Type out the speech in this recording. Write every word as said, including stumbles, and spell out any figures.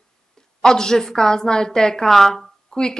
Odżywka z Nalteka, Quick.